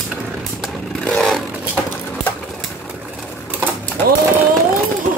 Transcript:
Oh!